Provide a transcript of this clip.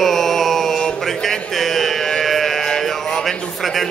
Praticamente, avendo un fratello